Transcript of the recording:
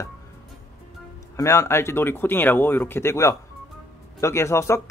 하면 RG No Recording이라고 이렇게 되고요. 여기에서.